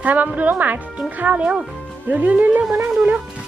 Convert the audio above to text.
ทายมาดูน้องหมากินข้าวเร็วเร็วเร็วเร็วเร็วมานั่งดูเร็ว